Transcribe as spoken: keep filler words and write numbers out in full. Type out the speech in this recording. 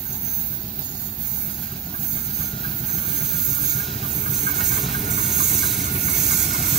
(no speech)